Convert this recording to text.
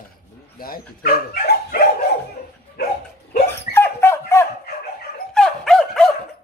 Đúng đái thì thôi rồi.